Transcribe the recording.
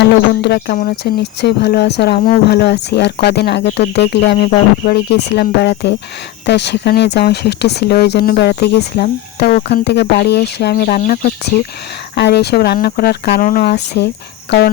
Hello বন্ধুরা, কেমন আছেন? নিশ্চয়ই ভালো আছো, আর আমিও ভালো আছি। আর কদিন আগে তো দেখলে আমি বাবার বাড়ি গিয়েছিলাম বেড়াতে, তাই সেখানে জামাই ষষ্ঠী ছিল, ওই জন্য বেড়াতে গিয়েছিলাম। তা ওখান থেকে বাড়ি এসে আমি রান্না করছি। আর এইসব রান্না করার কারণও আছে, কারণ।